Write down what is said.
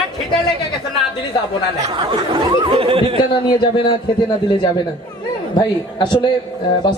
খিদে লেগে গেছে, না দিলে যাবো না। ভিক্ষা না নিয়ে যাবে না, খেতে না দিলে যাবে না। ভাই আসলে।